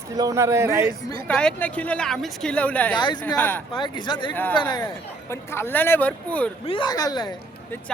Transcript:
खिलवणार आहे राईस. तू काहीच नाही खिलवलं, आम्हीच खिलवलंय. गाईज, मी आज माझ्या खिशात 1 रुपया नाही आहे. पण खाल्ला नाही भरपूर. मी नाही खाल्लाय. ते.